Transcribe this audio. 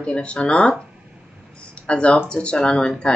לשנות, אז האופציות שלנו הן כאלה.